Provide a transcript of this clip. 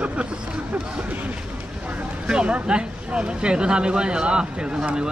来，这个跟他没关系了啊，这个跟他没关。